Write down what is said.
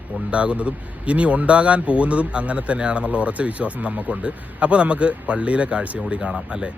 ഉണ്ടാകുന്നതും ഇനി ഉണ്ടാകാൻ പോകുന്നതും അങ്ങനെ തന്നെയാണെന്നുള്ള ഉറച്ച വിശ്വാസം നമുക്കുണ്ട്. അപ്പോൾ നമുക്ക് പള്ളിയിലെ കാഴ്ചയും കൂടി കാണാം അല്ലേ?